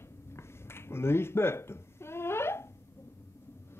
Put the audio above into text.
Lisbeth.